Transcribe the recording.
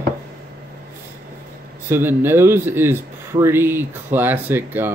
So the nose is pretty classic.